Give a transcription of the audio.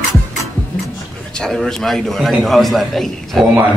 Charlie Richmond, how you doing? How you doing? How's life? Hey. Poor man.